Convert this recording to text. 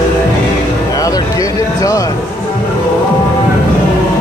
Now they're getting it done.